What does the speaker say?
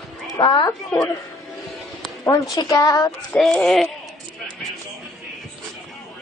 Wanna check out there?